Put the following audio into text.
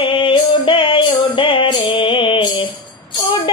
उड़ उड़ रे। उड़।